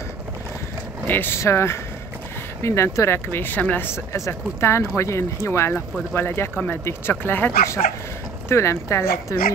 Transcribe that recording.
És minden törekvésem lesz ezek után, hogy én jó állapotban legyek, ameddig csak lehet, és a tőlem telhető.